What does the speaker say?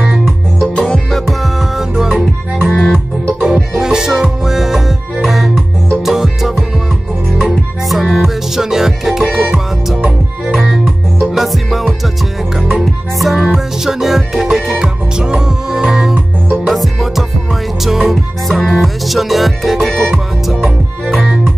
Tumepandwa, mwishowe tutavunwa. Salvation yake kikupata, lazima utacheka. Salvation yake ikicome true, lazima utafurahi tu. Salvation yake ikikupata.